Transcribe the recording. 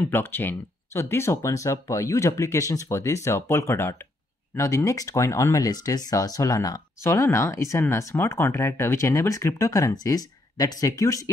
Blockchain. So this opens up huge applications for this Polkadot. Now the next coin on my list is Solana. Solana is a smart contract which enables cryptocurrencies that secures